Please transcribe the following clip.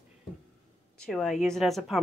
to use it as a pump.